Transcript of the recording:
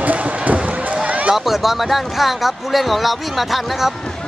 เราเปิดบอลมาด้านข้างครับผู้เล่นของเราวิ่งมาทันนะครับ